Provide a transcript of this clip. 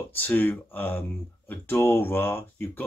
To adore Ra. You've got